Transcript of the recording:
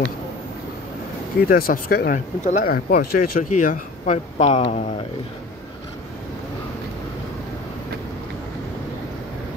記得 subscribe 𠊎，分隻 like 𠊎，幫我 share 出去啊，拜拜。